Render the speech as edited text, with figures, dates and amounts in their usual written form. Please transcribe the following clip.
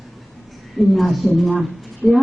ပညာရှင်များတရား။